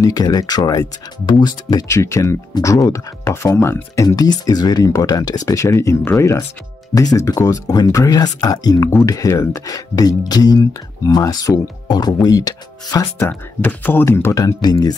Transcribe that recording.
Electrolytes boost the chicken growth performance, and this is very important, especially in broilers. This is because when broilers are in good health, they gain muscle or weight faster. The fourth important thing is